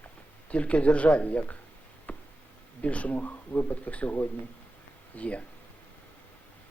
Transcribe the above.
Тільки державі, як в більшому випадках сьогодні є.